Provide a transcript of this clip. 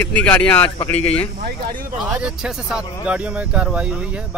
कितनी गाड़ियां आज पकड़ी गई हैं? आज 6 से 7 गाड़ियों में कार्रवाई हुई है।